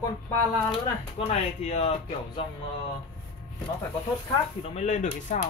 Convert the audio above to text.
Con Pala nữa này, con này thì kiểu dòng nó phải có thớt khác thì nó mới lên được cái sao.